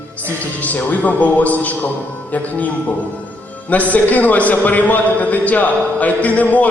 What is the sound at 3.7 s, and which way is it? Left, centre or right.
A man's voice, left.